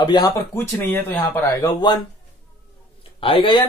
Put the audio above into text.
अब यहां पर कुछ नहीं है तो यहां पर आएगा 1, आएगा या।